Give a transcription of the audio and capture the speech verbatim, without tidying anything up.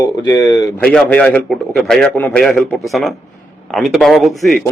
যে ভাইয়া ভাইয়া হেল্প, ওকে ভাইয়া কোনো ভাইয়া হেল্প করতেছে না। আমি তো বাবা বলতেছি।